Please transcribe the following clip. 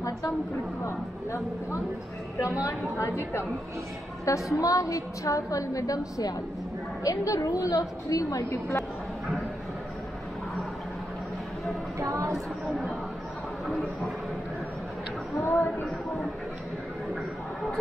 हतं कृत्वा लब्धं प्रमाण भाजितं तस्माहिच्छाफलमिदं स्यात्। In the rule of three multiply. Taj Mahal.